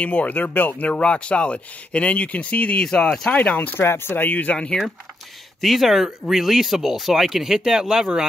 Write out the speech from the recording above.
Anymore. They're built and they're rock solid. And then you can see these tie down straps that I use on here. These are releasable, so I can hit that lever.